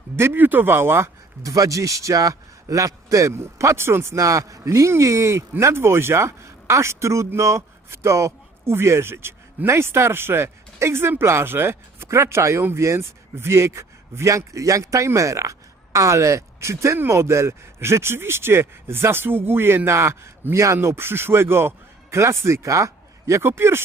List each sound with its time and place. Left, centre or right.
0.2 s speech: right